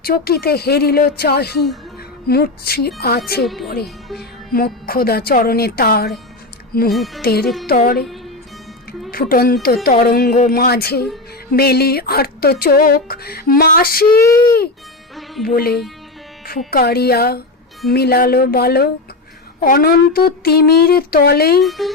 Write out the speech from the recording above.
চকিতে হেরিল চাহি মূর্ছি আছে পড়ে, মোক্ষদা চরণে তার মুহূর্তের তরে। ফুটন্ত তরঙ্গ মাঝে মেলি আর্ত চোখ, মাসি বলে ফুকারিয়া মিলালো বালক। অনন্ত তিমির তলে।